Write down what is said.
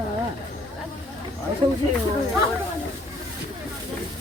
어서 오세요.